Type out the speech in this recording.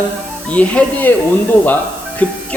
이 헤드의 온도가